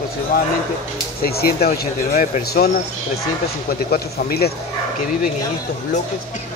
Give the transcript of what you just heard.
Aproximadamente 689 personas, 354 familias que viven en estos bloques.